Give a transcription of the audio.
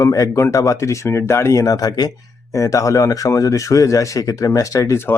1 ঘন্টা বা 30 মিনিট দাঁড়িয়ে না থাকে, তাহলে অনেক সময় যদি শুয়ে যায় সেক্ষেত্রে ম্যাস্টাইটিস হওয়ার।